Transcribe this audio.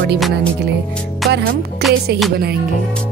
Body बनाने के लिए, पर हम क्ले से ही बनाएंगे।